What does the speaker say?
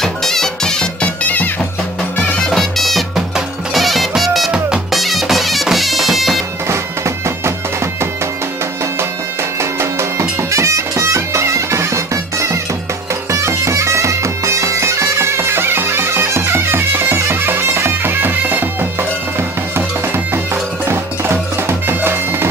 (no speech)